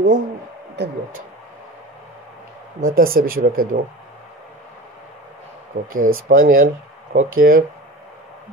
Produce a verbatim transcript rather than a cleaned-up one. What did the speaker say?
נו, תביא אותו. מה תעשה בשביל הכדור? קוקר ספניאל, קוקר.